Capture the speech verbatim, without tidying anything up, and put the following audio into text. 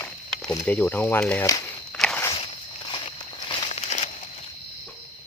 ผมจะอยู่ทั้งวันเลยครับ